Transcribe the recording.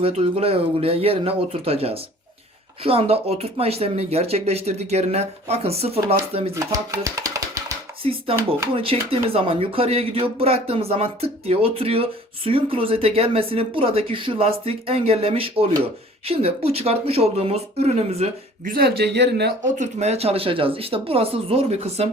Kuvvet uygulaya uygulaya yerine oturtacağız. Şu anda oturtma işlemini gerçekleştirdik yerine. Bakın, sıfır lastiğimizi taktık. Sistem bu. Bunu çektiğimiz zaman yukarıya gidiyor. Bıraktığımız zaman tık diye oturuyor. Suyun klozete gelmesini buradaki şu lastik engellemiş oluyor. Şimdi bu çıkartmış olduğumuz ürünümüzü güzelce yerine oturtmaya çalışacağız. İşte burası zor bir kısım.